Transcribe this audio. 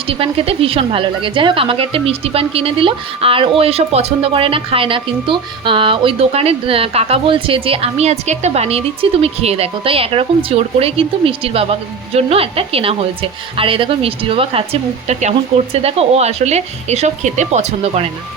মিষ্টি পান খেতে ভীষণ ভালো লাগে। যাই হোক, আমাকে একটা মিষ্টি পান কিনে দিল। আর ও এসব পছন্দ করে না, খায় না, কিন্তু ওই দোকানের কাকা বলছে যে আমি আজকে একটা বানিয়ে দিচ্ছি, তুমি খেয়ে দেখো। তাই একরকম জোর করে কিন্তু মিষ্টির বাবার জন্য একটা কেনা হয়েছে। আর এই দেখো মিষ্টির বাবা খাচ্ছে, মুখটা কেমন করছে দেখো। ও আসলে এসব খেতে পছন্দ করে না।